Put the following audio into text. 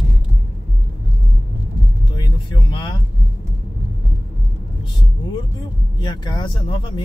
Tô indo filmar o subúrbio e a casa novamente.